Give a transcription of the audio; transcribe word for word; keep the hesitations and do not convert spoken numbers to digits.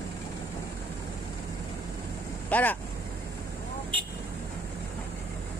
Para.